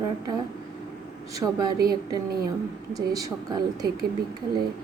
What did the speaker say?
করাটা সবারই একটা নিয়ম যে সকাল থেকে বিকালে।